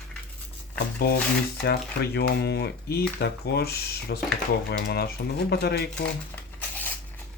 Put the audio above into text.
Або в місцях прийому. І також розпаковуємо нашу нову батарейку.